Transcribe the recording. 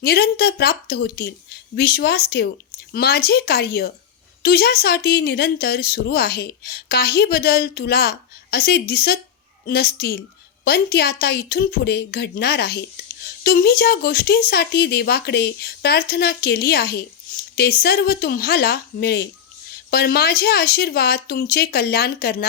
निरंतर प्राप्त होतील. विश्वास ठेव, माझे कार्य तुझ्यासाठी निरंतर सुरू आहे. काही बदल तुला असे दिसत नसतील, पण ते आता इथून पुढे घडणार आहेत. तुम्ही ज्या गोष्टींसाठी देवाकडे प्रार्थना केली आहे ते सर्व तुम्हाला मिळेल, पण माझे आशीर्वाद तुमचे कल्याण करणार.